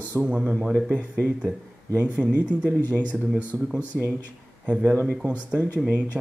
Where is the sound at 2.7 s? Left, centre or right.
Left.